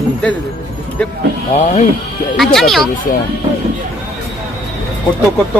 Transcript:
네네네. 아, 형님, 의자 갖다 줬어. 꽃도.